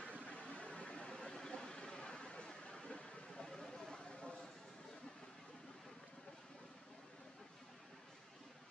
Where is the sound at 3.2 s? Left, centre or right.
Centre.